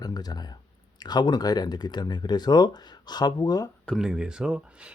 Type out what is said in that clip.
거잖아요. 하부는 가열이 안 됐기 때문에 그래서 하부가 급냉돼서.